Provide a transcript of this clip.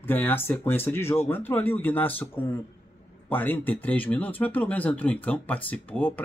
Ganhar sequência de jogo. Entrou ali o Ignácio com 43 minutos, mas pelo menos entrou em campo, participou.